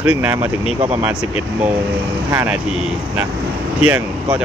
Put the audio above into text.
ครึ่งนะมาถึงนี่ก็ประมาณ 11 โมง5 นาทีนะเที่ยงก็จะ